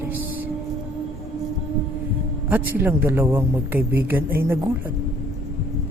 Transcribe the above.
At silang dalawang magkaibigan ay nagulat.